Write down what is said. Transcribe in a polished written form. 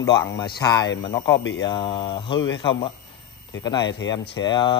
Đoạn mà xài mà nó có bị hư hay không á, thì cái này thì em sẽ.